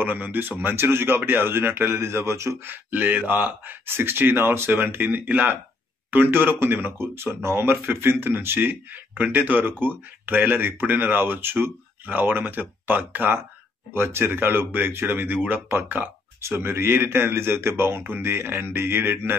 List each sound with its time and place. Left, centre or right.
0.0 s speech: right
2.7 s speech: right
16.3 s speech: right